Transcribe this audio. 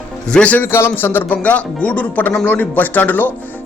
వేసవికాలం సందర్భంగా గూడూరు పట్టణంలోని బస్టాండులో